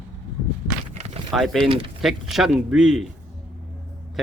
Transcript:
ไปเป็น Traction B.